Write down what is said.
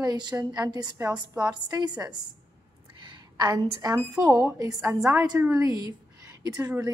And dispels blood stasis. And M4 is anxiety relief. It